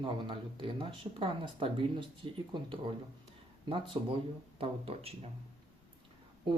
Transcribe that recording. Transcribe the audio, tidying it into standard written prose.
Людина, що прагне стабільності і контролю над собою та оточенням. У